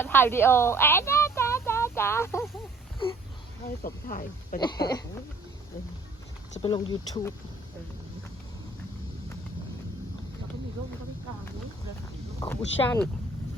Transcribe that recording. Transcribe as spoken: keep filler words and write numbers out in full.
ถ่ายวิดีโอเอ๊ะจ้าจ้าจ้าจ้า ให้สมถ่ายบรรยากาศ จะไปลง YouTube เราก็มีร่มก็ไม่กลางนะ Cushion.